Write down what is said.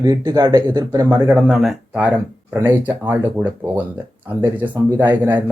വീട്ടുകാരുടെ എതിർപ്പിനെ മറികടന്നാണ് താരം പ്രണയിച്ച ആളുടെ കൂടെ പോകുന്നത്. അന്തരിച്ച സംവിധായകനായിരുന്ന